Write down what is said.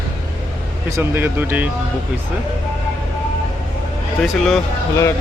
পিছন দিকে দুইটি বুক হয়েছে। তো এই ছিল।